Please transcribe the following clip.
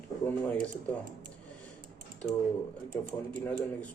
পুরনো হয়ে গেছে। তো তো একটা ফোন কেনার জন্য কিছু।